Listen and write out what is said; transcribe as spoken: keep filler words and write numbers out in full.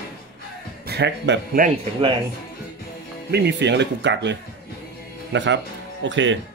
แพ็คแบบแน่นแข็งแรง ไม่มีเสียงอะไรกุกกักเลย นะครับ โอเค